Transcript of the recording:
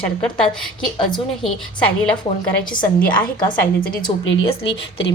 करतात की अजूनही सायलीला फोन करायची संधी आहे का? सायली जरी झोपलेली असली तरी.